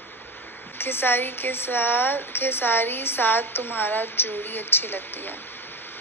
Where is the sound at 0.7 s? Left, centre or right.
Left.